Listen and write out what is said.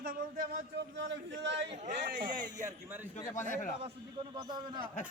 কথা বলতে আমার চোখ জলে ভিজে যায়। এই আর কি মারিস। চোখে পানি আসে না। বাবা, সত্যি কোনো কথা হবে না।